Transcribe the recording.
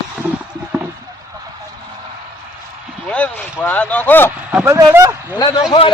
ઓય, ભા નોખો. આ બધો હેડો. એટલે નોખો.